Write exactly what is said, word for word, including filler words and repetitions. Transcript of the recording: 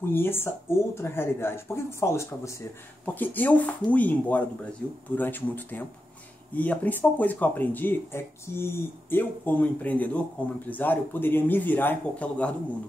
Conheça outra realidade. Por que eu falo isso pra você? Porque eu fui embora do Brasil durante muito tempo e a principal coisa que eu aprendi é que eu, como empreendedor, como empresário, poderia me virar em qualquer lugar do mundo.